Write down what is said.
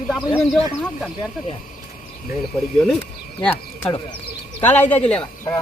આપણે અહીંયા જેવા તો હા જ પહેરશે. મેળ પડી ગયો નહીં. યા, હાલો, કાલ આવી જાજો લેવા.